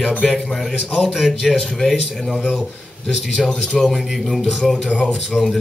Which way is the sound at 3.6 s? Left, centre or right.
Centre.